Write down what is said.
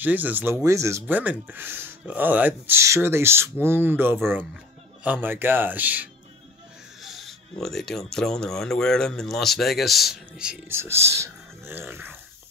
Jesus Louises, women. Oh, I'm sure they swooned over him. Oh, my gosh. What are they doing, throwing their underwear at him in Las Vegas? Jesus, man.